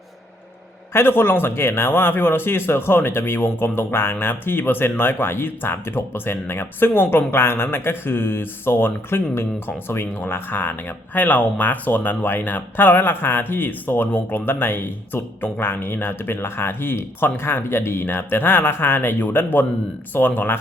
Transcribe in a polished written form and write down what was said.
ให้ทุกคนลองสังเกตนะว่า Fibonacci Circle เนี่ยจะมีวงกลมตรงกลางนะครับที่เปอร์เซ็นต์น้อยกว่า 23.6%นะครับ ซึ่งวงกลมกลางนั้นนะก็คือโซนครึ่งหนึ่งของสวิงของราคานะครับ ให้เรา mark โซนนั้นไว้นะครับ ถ้าเราได้ราคาที่โซนวงกลมด้านในสุดตรงกลางนี้นะจะเป็นราคาที่ค่อนข้างที่จะดีนะครับ แต่ถ้าราคาเนี่ยอยู่ด้านบนโซนของรา